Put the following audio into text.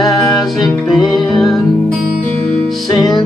Has it been since?